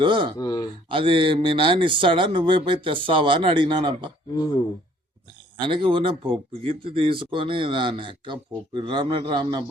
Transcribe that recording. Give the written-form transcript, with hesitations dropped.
అది మీ నాయన ఇస్తాడా, నువ్వే పోయి తెస్తావా అని అడిగినానబ్బా. దానికి ఉన్న పప్పు గిత్తి తీసుకొని దాని అక్క పప్పు రామనట్టు రామనబ్బా.